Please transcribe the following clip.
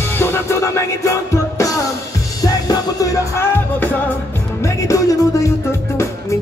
Tudom, tudom, megint rontottam, tegnapot újra álmodtam, megint ugyanoda jutottunk.